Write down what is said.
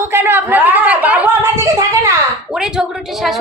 কেন আপনার দিকে তাকায়? বাবু আমার দিকে থাকে না। ওরে ঝগড়ুটে শাশুড়ি।